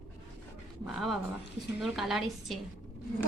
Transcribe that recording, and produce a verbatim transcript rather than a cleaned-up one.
বাবা বাবা, কি সুন্দর কালার এসছে।